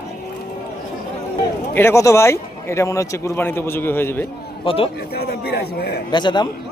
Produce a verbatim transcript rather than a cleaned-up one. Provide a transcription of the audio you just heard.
এটা কত ভাই? এটা মনে হচ্ছে কুরবানিতে উপযোগী হয়ে যাবে। কত বেচা দাম?